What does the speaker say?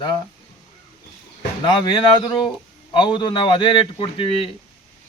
ನಾವೇನಾದರೂ ಹೌದು, ನಾವು ಅದೇ ರೇಟ್ ಕೊಡ್ತೀವಿ.